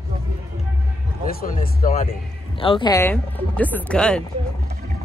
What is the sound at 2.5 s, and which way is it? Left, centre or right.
Speech, centre.